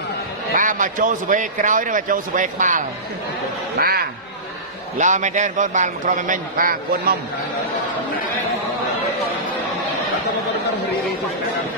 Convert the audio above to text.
បាទមកចូលសវេក្រោយឬមកចូលសវេក្បាលបាទល្អមែនទេបងប្អូនបាទមកក្រុមមិញបាទគួនមុំ។